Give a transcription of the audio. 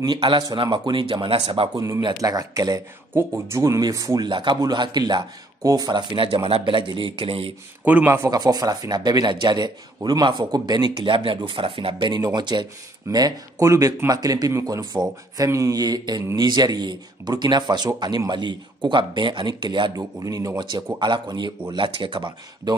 Ni Ala sɔnna ma, ko ni jamana saba ko ninnu bɛna tila ka kɛlɛ, ko o jugu ninnu bɛ fuli la, k'a b'olu hakili la ko farafinna jamana bɛɛ lajɛlen ye kelen ye. K'olu m'a fɔ k'a fɔ farafinna bɛɛ bɛna diya dɛ, olu m'a fɔ ko bɛn ni kelenya bɛna don farafinna bɛɛ ni ɲɔgɔn cɛ, mais k'olu bɛ kuma kelen pe min kɔni fɔ, fɛn min ye Niger ye, Burkina Faso ani Mali, ko ka bɛn ani kelenya don olu ni ɲɔgɔn cɛ, ko Ala kɔni ye o latigɛ kaban. Donc.